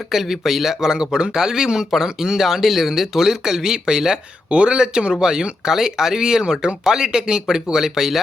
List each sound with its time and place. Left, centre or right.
0.1 s speech: centre
4.4 s speech: right; by 8.2 s centre